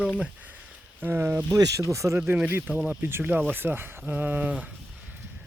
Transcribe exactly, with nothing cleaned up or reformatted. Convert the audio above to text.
Е, Ближче до середини літа вона підживлялася е,